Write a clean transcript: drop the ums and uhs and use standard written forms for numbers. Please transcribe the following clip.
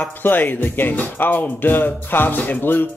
I play the game. I own Dub, Cops, and Blue.